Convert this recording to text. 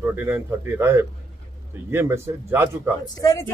29-30 गायब, तो ये मैसेज जा चुका है।